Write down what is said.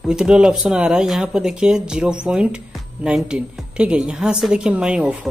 Withdrawal option आ रहा है, यहाँ पर देखिए 0.19, ठीक है। यहाँ से देखिए माई